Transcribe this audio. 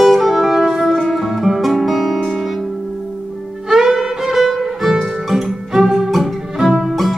(no speech)